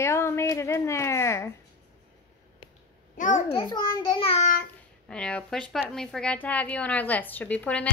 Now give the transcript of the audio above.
They all made it in there. No, this one did not. I know. Push button, we forgot to have you on our list. Should we put him in?